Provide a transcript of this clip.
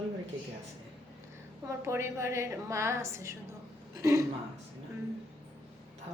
পরিবারে কে কে আছে? আমার পরিবারের মা আছে শুধু। মা আছে না? হুম।